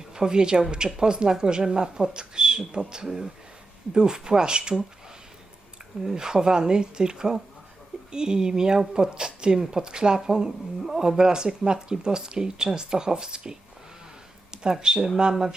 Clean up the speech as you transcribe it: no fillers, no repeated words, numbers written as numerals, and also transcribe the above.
Powiedział, że pozna go, że ma był w płaszczu chowany tylko i miał pod klapą obrazek Matki Boskiej Częstochowskiej. Także mama.